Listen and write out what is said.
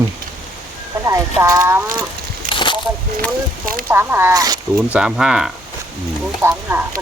เพิ่นให้3 เอากัน0 035 035 035